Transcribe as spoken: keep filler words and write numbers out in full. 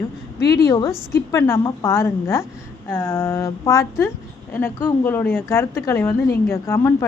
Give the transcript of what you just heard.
வீடியோவை ஸ்கிப் பண்ணாமல் பாருங்கள். பார்த்து எனக்கு உங்களுடைய கருத்துக்களை வந்து நீங்கள் கமெண்ட்.